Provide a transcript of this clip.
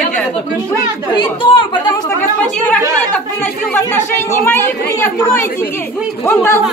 Притом, потому что господин Рахметов выносил в отношении моих, у меня трое детей. Он дал.